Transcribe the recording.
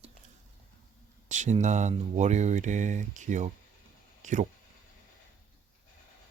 지난 월요일의 기록.